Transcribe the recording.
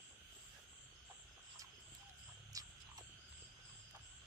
(no speech)